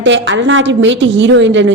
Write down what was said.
అలనాటి మేటి హీరోయిన్ల.